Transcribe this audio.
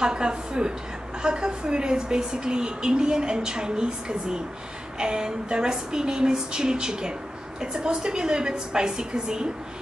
Hakka food. Hakka food is basically Indian and Chinese cuisine, and the recipe name is chili chicken. It's supposed to be a little bit spicy cuisine.